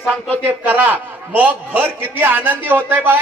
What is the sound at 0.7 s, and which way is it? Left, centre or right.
A man's voice, right.